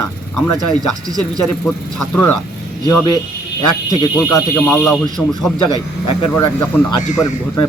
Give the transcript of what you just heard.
আমরা চাই জাস্টিসের বিচারে ছাত্ররা যেভাবে এক থেকে কলকাতা থেকে মালদা, হরিশ্চন্দ্র সব জায়গায় একের পর এক যখন আরজি করের ঘটনায়।